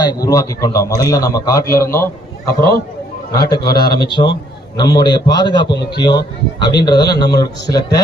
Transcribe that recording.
உருவாக்கி கொண்டோம். முதல்ல நம்ம காட்டுல இருந்தோம், அப்புறம் நாட்டுக்கு வர ஆரம்பிச்சோம். நம்முடைய பாதுகாப்பு முக்கியம் அப்படின்றதால நம்மளுக்கு சில.